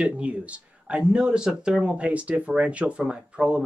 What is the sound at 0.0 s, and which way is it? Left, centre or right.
Speech, right.